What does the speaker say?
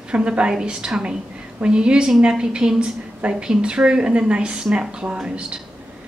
From the baby's tummy. When you're using nappy pins, they pin through and then they snap closed.